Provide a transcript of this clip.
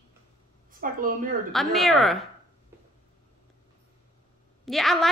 It's like a little mirror. A mirror. Yeah, I